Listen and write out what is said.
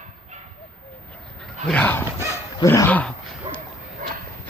Bravo, bravo.